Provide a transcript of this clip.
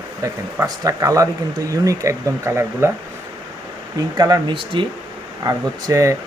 দেখেন পাঁচটা কালারই কিন্তু ইউনিক একদম কালারগুলা। পিঙ্ক কালার মিষ্টি, আর হচ্ছে।